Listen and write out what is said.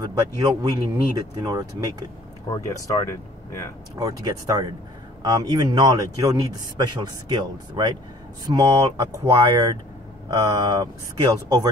it, but you don't really need it in order to make it. Or get started, yeah. Or to get started. Even knowledge, you don't need the special skills, right? Small acquired skills over